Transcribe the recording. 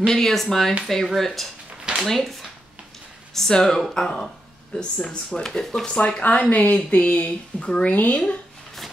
Midi is my favorite length. So this is what it looks like. I made the green.